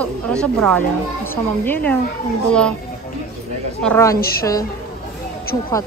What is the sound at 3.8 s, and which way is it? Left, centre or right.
Speech, centre.